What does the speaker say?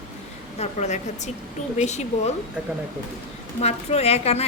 তারপরে দেখাচ্ছি একটু বেশি বল, 1 আনা 1 রতি। মাত্র 1 আনা।